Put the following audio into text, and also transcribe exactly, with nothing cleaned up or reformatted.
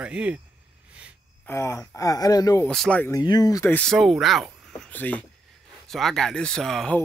Right here. Uh, I, I didn't know it was slightly used. They sold out. See, so I got this uh, whole.